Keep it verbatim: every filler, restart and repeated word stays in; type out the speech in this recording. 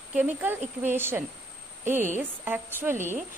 Chemical equation is actually